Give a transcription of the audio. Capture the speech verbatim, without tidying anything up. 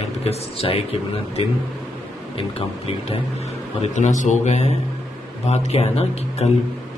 Because चाय के बिना दिन इनकम्प्लीट है। और इतना सो गए हैं। बात क्या है ना कि कल।